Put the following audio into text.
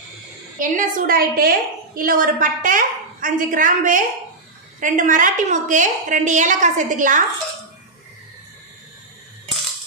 எண்ணெய் சூடாயிட்டு இல்லை ஒரு பட்டை, 5 கிராம்பு, 2 மராட்டி மொக்கு, 2 ஏலக்காய் சேர்த்துக்கலாம்.